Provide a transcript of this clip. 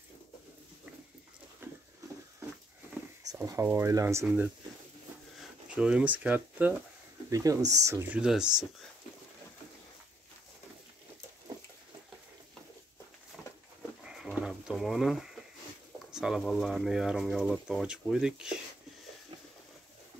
Sal havo aylansin deb. Joyimiz katta, lekin issiq, juda issiq. Mana bu tomoni salafanlarni yarim yo'llatda ochib qo'ydik.